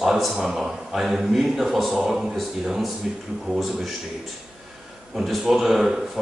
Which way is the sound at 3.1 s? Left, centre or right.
Right.